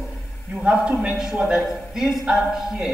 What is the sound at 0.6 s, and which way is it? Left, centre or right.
A man's voice, centre.